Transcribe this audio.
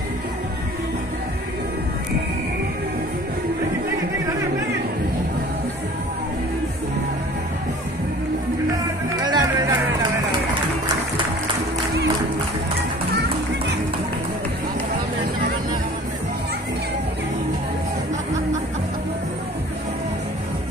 Well done, well done, well done, well done.